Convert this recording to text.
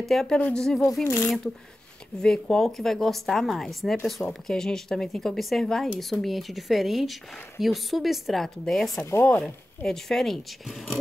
Até pelo desenvolvimento, ver qual que vai gostar mais, né, pessoal? Porque a gente também tem que observar isso, ambiente diferente e o substrato dessa agora é diferente.